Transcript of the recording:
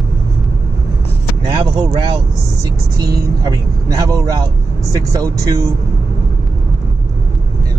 Navajo Route 16, I mean Navajo Route 602. And